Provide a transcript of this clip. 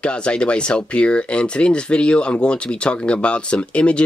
Guys, iDevice Help here, and today in this video I'm going to be talking about some images.